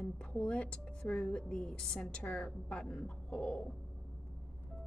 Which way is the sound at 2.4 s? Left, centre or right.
Centre.